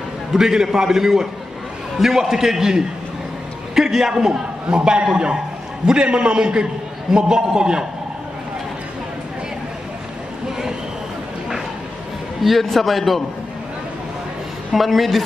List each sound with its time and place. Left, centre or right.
0.3 s a man's voice: centre
12.4 s a man's voice: centre
14.8 s a man's voice: centre